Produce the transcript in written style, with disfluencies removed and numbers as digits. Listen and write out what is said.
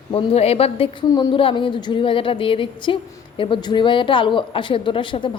বন্ধুরা, এবার দেখুন বন্ধুরা, আমি কিন্তু ঝুরি ভাজাটা দিয়ে দিচ্ছি। এরপর ঝুরি ভাজাটা আলু আর সেদ্ধটার সাথে।